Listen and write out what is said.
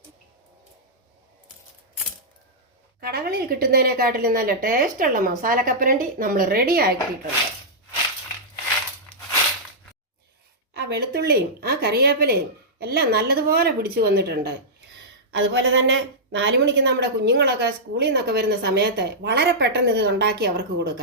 കടകളിൽ കിട്ടുന്നതിനെക്കാട്ടിലും നല്ല ടേസ്റ്റുള്ള മസാല കപ്പലണ്ടി നമ്മൾ റെഡി ആക്കിയിട്ടുണ്ട്. ആ വെളുത്തുള്ളിയും ആ കറിവേപ്പിലയും എല്ലാം നല്ലതുപോലെ പിടിച്ചു വന്നിട്ടുണ്ട്. അതുപോലെ തന്നെ 4 മണിക്ക് നമ്മുടെ കുഞ്ഞുങ്ങളൊക്കെ സ്കൂളിൽ നിന്നൊക്കെ വരുന്ന സമയത്ത് വളരെ പെട്ടെന്ന് ഇത് ഉണ്ടാക്കി അവർക്ക് കൊടുക്കാം.